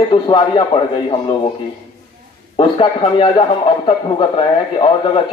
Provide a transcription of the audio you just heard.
दुश्वारियां पड़ गई हम लोगों की, उसका खामियाजा हम अब तक भुगत रहे हैं कि और जगह।